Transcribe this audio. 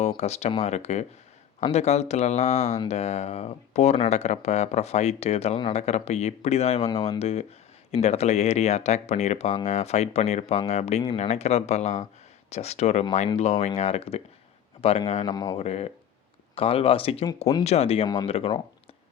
கஷ்டமாக இருக்குது. அந்த காலத்துலலாம் அந்த போர் நடக்கிறப்ப, அப்புறம் ஃபைட்டு இதெல்லாம் நடக்கிறப்ப எப்படி தான் இவங்க வந்து இந்த இடத்துல ஏறி அட்டாக் பண்ணியிருப்பாங்க, ஃபைட் பண்ணியிருப்பாங்க அப்படின்னு நினைக்கிறப்பெல்லாம் ஜஸ்ட் ஒரு மைண்ட் ப்ளோவிங்காக இருக்குது. பாருங்கள், நம்ம ஒரு கால்வாசிக்கும் கொஞ்சம் அதிகம் வந்திருக்கிறோம்.